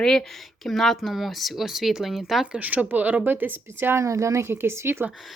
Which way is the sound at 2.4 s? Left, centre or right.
Right.